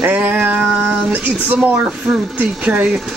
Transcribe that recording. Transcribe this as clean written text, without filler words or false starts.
And eat some more fruit, DK.